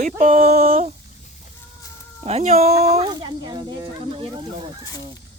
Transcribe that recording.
이뻐. 안녕. 안 돼, 안 돼, 안 돼. 잠깐만, 이렇게.